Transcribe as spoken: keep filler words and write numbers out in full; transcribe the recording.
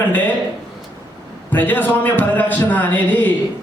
అంటే ప్రజాస్వామ్య పరిరక్షణ అనేది.